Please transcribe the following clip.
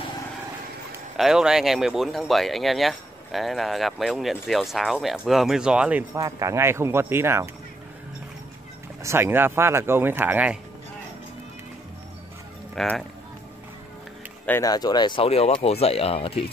Đấy, hôm nay ngày 14 tháng 7 anh em nhé. Đấy là gặp mấy ông nghiện diều sáo mẹ vừa mới gió lên phát cả ngày không có tí nào. Sảnh ra phát là các ông ấy thả ngay. Đấy. Đây là chỗ này 6 điều Bác Hồ dạy ở thị.